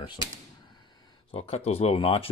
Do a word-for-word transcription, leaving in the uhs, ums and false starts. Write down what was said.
So, so I'll cut those little notches.